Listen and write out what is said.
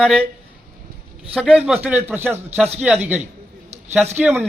सगळेच बसलेले आहेत, शासकीय अधिकारी, शासकीय मंडळी.